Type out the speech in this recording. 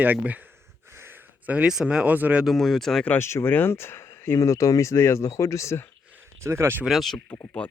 Якби. Взагалі саме озеро, я думаю, це найкращий варіант. Іменно в тому місці, де я знаходжуся. Це найкращий варіант, щоб покупати.